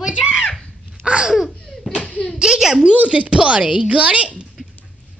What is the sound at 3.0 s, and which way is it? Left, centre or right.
A woman's voice, right.